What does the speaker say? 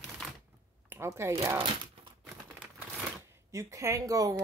Okay, y'all. You can't go